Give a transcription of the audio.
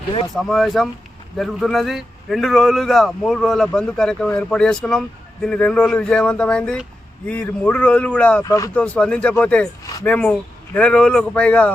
సమావేశం జరుగుతున్నది. 2 రోజులుగా 3 రోజుల బంద్ కార్యక్రమం ఏర్పాటు చేసుకున్నాం. దీన్ని 2 రోజులు విజయవంతమైంది. ఈ 3 రోజులు కూడా ప్రభుత్వం స్పందించకపోతే మేము నెల రోజులకు పైగా.